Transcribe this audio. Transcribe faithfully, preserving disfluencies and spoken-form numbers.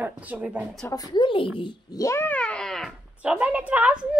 Het is alweer bijna twaalf uur, lady. Ja, het is al bijna twaalf uur.